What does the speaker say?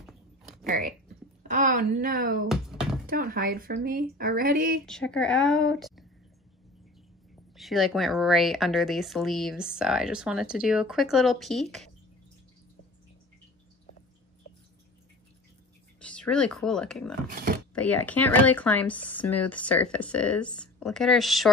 All right. Oh no, don't hide from me already. Check her out. She like went right under these leaves, so I just wanted to do a quick little peek. She's really cool looking though. But yeah, I can't really climb smooth surfaces. Look at her short.